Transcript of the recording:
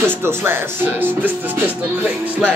Crystal Slashers. This is Crystal Clay.